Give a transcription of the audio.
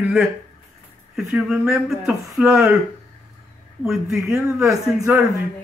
If you remember to flow with the universe inside of you.